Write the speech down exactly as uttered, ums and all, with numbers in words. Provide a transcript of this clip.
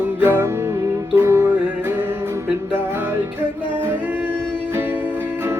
ย้ำตัวเองเป็นได้แค่ไหน